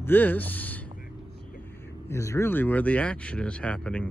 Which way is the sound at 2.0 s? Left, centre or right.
Centre.